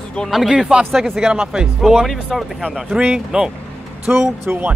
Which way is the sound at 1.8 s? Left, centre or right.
Centre.